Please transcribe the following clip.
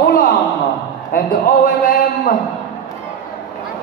Ulam and the OMM.